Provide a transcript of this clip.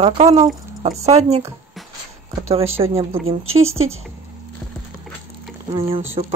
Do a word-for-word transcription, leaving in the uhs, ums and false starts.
Тараканов, отсадник, который сегодня будем чистить. На нем все.